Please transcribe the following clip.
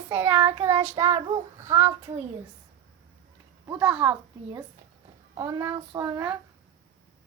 Mesela arkadaşlar, bu Hot Wheels. Bu da Hot Wheels. Ondan sonra.